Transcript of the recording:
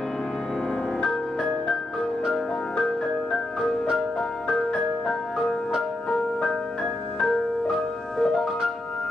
(no speech)